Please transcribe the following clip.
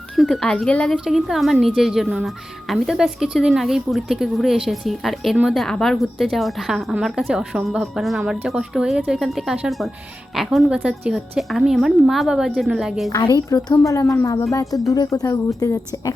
কিন্তু আজকের লাগেজটা কিন্তু আমার নিজের জন্য না। আমি তো বেশ কিছুদিন আগেই পুরী থেকে ঘুরে এসেছি, আর এর মধ্যে আবার ঘুরতে যাওয়াটা আমার কাছে অসম্ভব, কারণ আমার যা কষ্ট হয়ে গেছে ওইখান থেকে আসার পর। এখন গোছাচ্ছি হচ্ছে আমি আমার মা বাবার জন্য লাগেজ। আর এই প্রথমবার আমার মা বাবা এত দূরে কোথাও ঘুরতে যাচ্ছে।